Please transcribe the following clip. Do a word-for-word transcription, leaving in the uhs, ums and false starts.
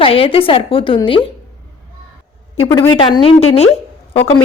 Fry అయితే సరిపోతుంది. ఇప్పుడు వీటన్నింటిని ఒక.